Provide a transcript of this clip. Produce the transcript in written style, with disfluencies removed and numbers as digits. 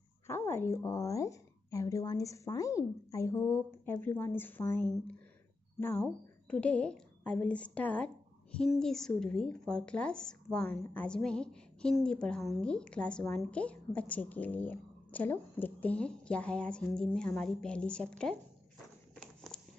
How are you all? Everyone is fine? I hope everyone is fine. Now today I will start Hindi Surbhi for class 1. आज मैं Hindi पढ़ाऊंगी class 1 के बच्चे के लिए। चलो देखते हैं क्या है आज हिंदी में हमारी पहली चैप्टर।